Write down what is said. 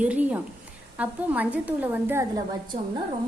எரியும். அப்போ மஞ்சத்தூளை வந்து அதில் வச்சோம்னா ரொம்ப